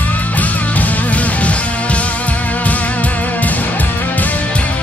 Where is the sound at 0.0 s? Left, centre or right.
Left.